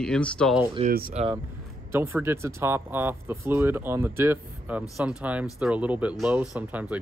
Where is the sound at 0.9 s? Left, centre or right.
Right.